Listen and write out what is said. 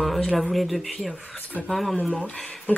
Je la voulais depuis, ça fait quand même un moment. Donc